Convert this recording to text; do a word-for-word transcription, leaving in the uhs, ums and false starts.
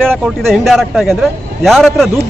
ಹೇಳಕ್ ಹೊರಟಿದೆ ಇಂಡೈರೆಕ್ಟ್ ಆಗಿ ಅಂದ್ರೆ, ಯಾರ ಹತ್ರ ದುಡ್ಡು.